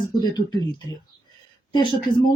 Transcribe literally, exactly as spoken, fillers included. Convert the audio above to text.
Буде тут літрів. Те, що ти змолола,